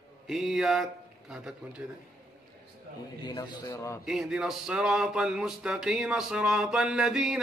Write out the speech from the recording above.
إياك، कहाँ तक पहुंचे थे? اهدنا الصراط. اهدنا الصراط المستقيم صراط الذين.